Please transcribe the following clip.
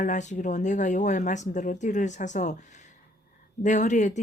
하시기로 내가 여호와의 말씀대로 띠를 사서 내 허리에.